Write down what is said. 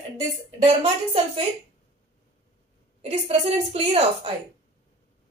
This dermatan sulfate, it is present in sclera of eye.